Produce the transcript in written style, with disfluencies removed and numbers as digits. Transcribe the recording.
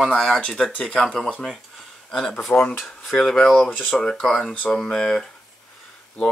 One that I actually did take camping with me, and it performed fairly well. I was just sort of cutting some long